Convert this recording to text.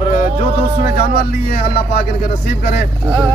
और जो दोस्तों ने जानवर लिए हैं अल्लाह पाक इनके नसीब करे।